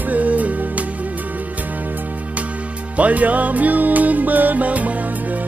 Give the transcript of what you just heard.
Bayam yung benamada.